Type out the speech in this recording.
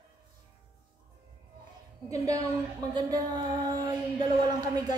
Maganda, maganda yung dalawa lang kami, guys.